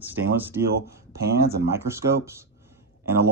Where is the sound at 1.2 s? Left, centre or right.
Right.